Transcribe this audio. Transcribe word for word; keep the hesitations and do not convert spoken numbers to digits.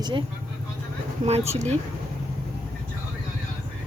যে মাছলি।